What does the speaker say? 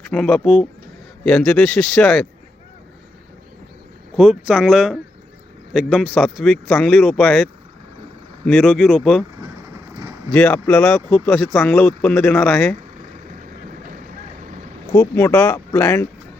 लक्ष्मण बापू यांचे ते शिष्य आहेत. खूप चांगलं, एकदम सात्विक चांगली रोपं आहेत, निरोगी रोपं, जे आपल्याला खूप असे चांगलं उत्पन्न देणार आहे. खूप मोठा प्लॅन्ट.